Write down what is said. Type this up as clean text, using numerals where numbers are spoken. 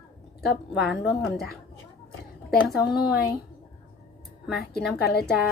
กับหวานร่วมกันจ้ะ แตงสองหน่วย มากินน้ำกันเลยจ้า